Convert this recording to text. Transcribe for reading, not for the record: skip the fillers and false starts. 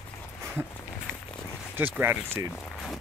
Just gratitude.